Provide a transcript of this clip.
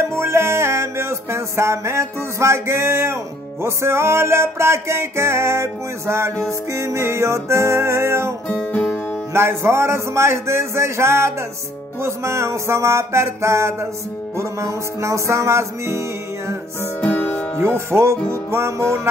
Mulher, meus pensamentos vagueiam. Você olha pra quem quer com os olhos que me odeiam. Nas horas mais desejadas, tuas mãos são apertadas por mãos que não são as minhas. E o fogo do amor.